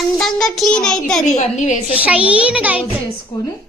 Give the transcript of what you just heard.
అందంగా క్లీన్ అవుతుంది. ఇవన్నీ వేసేసి షైన్ గా అవుతుంది. చేసుకొని.